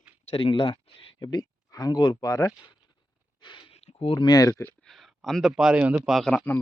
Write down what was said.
சரிங்களா? எப்படி அங்கே ஒரு பாறை கூர்மையாக இருக்குது. அந்த பாறையை வந்து பார்க்குறான். நம்ம.